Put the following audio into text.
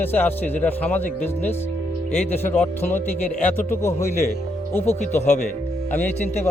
আসছি যেটা সামাজিক বিজনেস, এই দেশের অর্থনৈতিকের এতটুকু হইলে উপকৃত হবে, আমি এই চিন্তা।